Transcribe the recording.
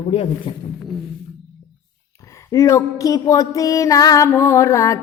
বুড়িয়া ঘুরছে। লক্ষ্মীপতি নাম।